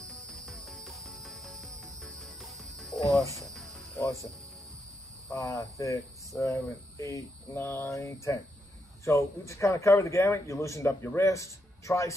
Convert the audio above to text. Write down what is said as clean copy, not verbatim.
Awesome, awesome. 5, 6, 7, 8, 9, 10. So we just kind of covered the gamut. You loosened up your wrists, tricep.